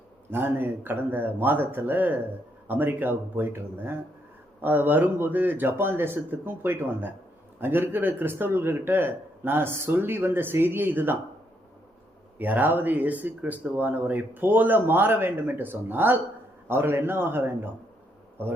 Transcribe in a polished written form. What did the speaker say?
நான் கடந்த மாதத்தில் அமெரிக்காவுக்கு போயிட்டு இருந்தேன். வரும்போது ஜப்பான் தேசத்துக்கும் போயிட்டு வந்தேன். அங்கே இருக்கிற கிறிஸ்தவர்கள்கிட்ட நான் சொல்லி வந்த செய்தியே இதுதான். யாராவது இயேசு கிறிஸ்துவானவரை போல மாற வேண்டும் என்று சொன்னால் அவர்கள் என்னவாக வேண்டும்?